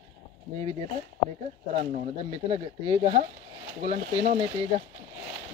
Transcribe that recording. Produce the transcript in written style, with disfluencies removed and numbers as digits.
මේ විදිහට මේක කරන්න ඕන. දැන් මෙතන තේ ගහ ඔයගොල්ලන්ට පේනවා මේ තේ ගස්.